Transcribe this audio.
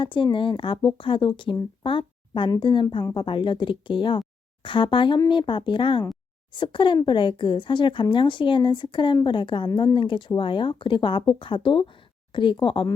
사진은 아보카도 김밥 만드는 방법 알려드릴게요. 가바 현미밥이랑 스크램블 에그, 사실 감량식에는 스크램블 에그 안 넣는 게 좋아요. 그리고 아보카도, 그리고